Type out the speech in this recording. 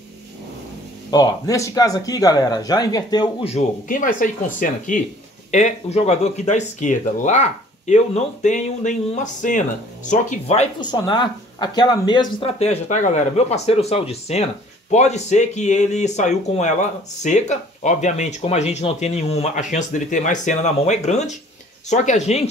Ó, neste caso aqui, galera, já inverteu o jogo. Quem vai sair com cena aqui é o jogador aqui da esquerda. Lá eu não tenho nenhuma cena, só que vai funcionar aquela mesma estratégia, tá, galera? Meu parceiro saiu de cena, pode ser que ele saiu com ela seca. Obviamente, como a gente não tem nenhuma, a chance dele ter mais cena na mão é grande. Só que a gente